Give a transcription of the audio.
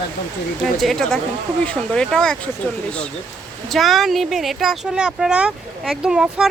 একদম চেরি। এই যে এটা দেখেন, খুবই সুন্দর, এটাও 140। যা নেবেন, এটা আসলে আপনারা একদম অফার।